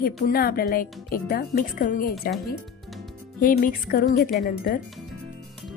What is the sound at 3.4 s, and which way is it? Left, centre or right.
Speech, left.